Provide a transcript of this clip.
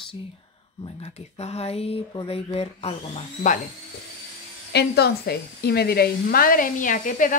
Sí, venga, quizás ahí podéis ver algo más. Vale. Entonces, y me diréis, madre mía, qué pedazo.